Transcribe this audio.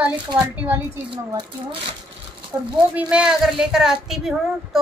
वाली क्वालिटी वाली चीज़ मंगवाती हूँ, और वो भी मैं अगर लेकर आती भी हूँ तो।